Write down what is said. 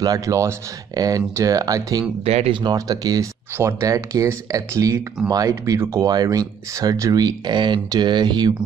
Blood loss, and I think that is not the case. For that case, athlete might be requiring surgery and he